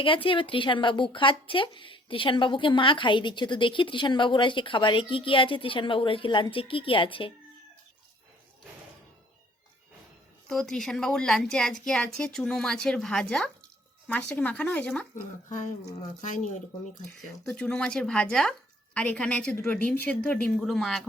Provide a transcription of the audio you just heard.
গেছে, এবার ত্রিশান বাবু খাচ্ছে। ত্রিশান বাবুকে মা খাইয়ে দিচ্ছে। তো দেখি ত্রিশান বাবুর আজকে খাবারে কি কি আছে, ত্রিশান বাবুর আজকে লাঞ্চে কি কি আছে। তো ত্রিশান বাবুর লাঞ্চে আজকে আছে চুনো মাছের ভাজা। মাছটাকে মাখানো হয়েছে মা? মাখায়নি, ওইরকমই খাচ্ছে। তো চুনো মাছের ভাজা, আর এখানে আছে দুটো ডিম সেদ্ধ। ডিমগুলো মা এখন